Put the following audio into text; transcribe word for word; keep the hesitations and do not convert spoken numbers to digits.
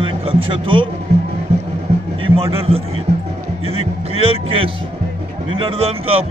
కక్షతో ఈ మర్డర్ జరిగింది. ఇది క్లియర్ కేసు. నిన్నటిదానికి.